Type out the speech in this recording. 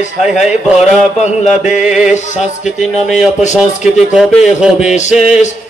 হায় হায় ভরা বাংলাদেশ। সংস্কৃতি নামে অপসংস্কৃতি কবে হবে শেষ?